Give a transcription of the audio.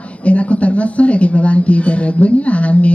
E raccontare una storia che va avanti per 2000 anni.